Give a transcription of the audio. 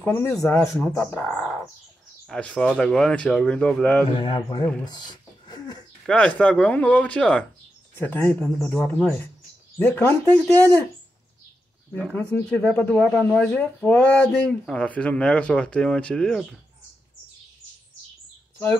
Economizar, senão tá bravo. As fraldas agora, né, Thiago? Vem dobrado. É, agora é osso. Cara, esse agora é um novo, Thiago. Você tem pra doar pra nós? Mecânico tem que ter, né? Mecânico, se não tiver pra doar pra nós, é foda, hein? Ah, já fiz um mega sorteio antes ali, rapaz. Só eu.